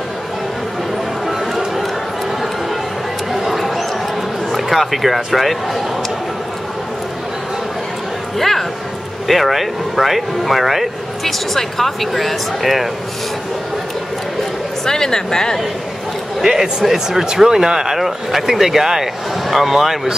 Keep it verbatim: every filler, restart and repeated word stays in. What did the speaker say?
Like coffee grass, right? Yeah. Yeah, right? Right? Am I right? It tastes just like coffee grass. Yeah. It's not even that bad. Yeah, it's, it's, it's really not. I don't. I think that guy online was.